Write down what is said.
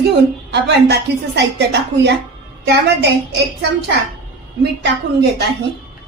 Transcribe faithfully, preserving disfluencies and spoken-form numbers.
घेऊन आपण बाकीचं साहित्य टाकूया. त्यामध्ये एक चमचा मीठ टाकून घेत आहे.